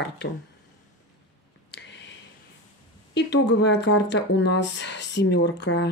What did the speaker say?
Карту. Итоговая карта у нас семерка.